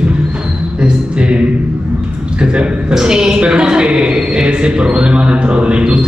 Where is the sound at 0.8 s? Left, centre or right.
Right.